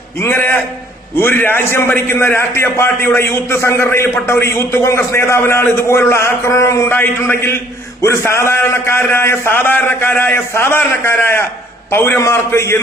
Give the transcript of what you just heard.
ഇങ്ങനെ ഒരു രാജ്യം ഭരിക്കുന്ന രാഷ്ട്രീയ പാർട്ടിയുടെ യൂത്ത് സംഘടനയിൽപ്പെട്ട ഒരു യൂത്ത് കോൺഗ്രസ് നേതാവിനാണ് ഇതുപോലുള്ള ആക്രമണം ഉണ്ടായിട്ടുണ്ടെങ്കിൽ ഒരു സാധാരണക്കാരായ പൗരന്മാർക്ക്.